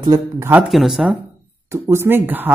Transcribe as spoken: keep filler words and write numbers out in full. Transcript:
मतलब घात के अनुसार, तो उसमें घात।